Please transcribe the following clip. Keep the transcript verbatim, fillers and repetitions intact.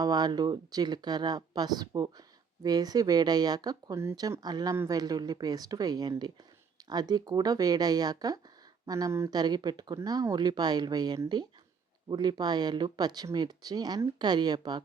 ఆవాలు, జీలకర్ర, పసుపు వేసి వేడయ్యాక కొంచెం అల్లం వెల్లుల్లి పేస్ట్ వేయండి. అది కూడా వేడయ్యాక మనం తరిగి పెట్టుకున్న ఉల్లిపాయలు వేయండి. ఉల్లిపాయలు, పచ్చిమిర్చి అండ్ కరివేపాకు.